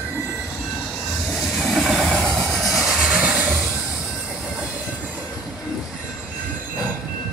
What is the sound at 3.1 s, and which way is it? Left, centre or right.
Vehicle, centre.